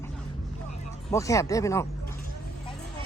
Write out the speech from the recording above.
บ่แคบเด้พี่น้อง